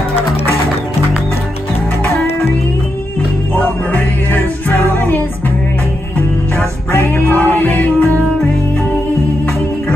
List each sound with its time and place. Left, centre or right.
3.5 s music: left
6.9 s music: left